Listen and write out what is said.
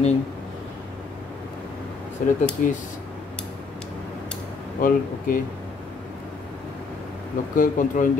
Selector switch all okay. Local control.